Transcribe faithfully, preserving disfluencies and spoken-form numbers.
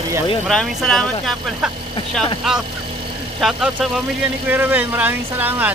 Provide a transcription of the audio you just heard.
Oh, yun. Maraming salamat nga pala. Shout out. Shout out sa pamilya ni Kuya Ruben. Maraming salamat.